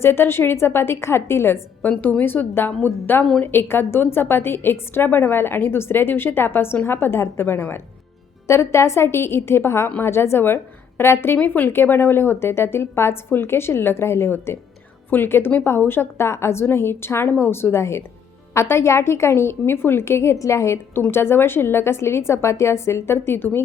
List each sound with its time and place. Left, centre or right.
0.0 s a woman's voice: left
1.8 s a woman's voice: left
11.3 s a woman's voice: left